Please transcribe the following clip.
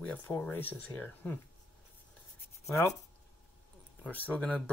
We have 4 races here. Well, we're still going to